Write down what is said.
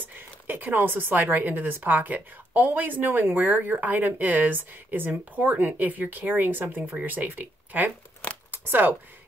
It can also slide right into this pocket. Always knowing where your item is is important if you're carrying something for your safety, okay? So